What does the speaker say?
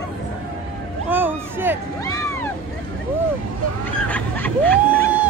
Oh shit.